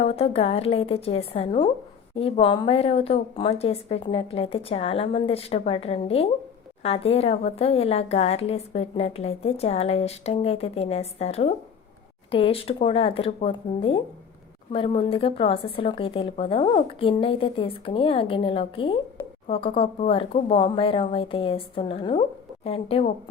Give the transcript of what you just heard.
రవ్వతో గారెలు అయితే చేశాను. ఈ బొంబాయి రవ్వతో ఉప్మా చేసి పెట్టినట్లయితే చాలామంది ఇష్టపడరండి. అదే రవ్వతో ఇలా గారెలు వేసి పెట్టినట్లయితే చాలా ఇష్టంగా అయితే తినేస్తారు. టేస్ట్ కూడా అదిరిపోతుంది. మరి ముందుగా ప్రాసెస్లోకి అయితే వెళ్ళిపోదాం. ఒక గిన్నె అయితే తీసుకుని ఆ గిన్నెలోకి ఒక కప్పు వరకు బొంబాయి రవ్వ అయితే వేస్తున్నాను. అంటే ఉప్మా.